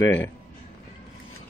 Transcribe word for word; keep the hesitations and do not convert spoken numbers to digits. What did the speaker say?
네.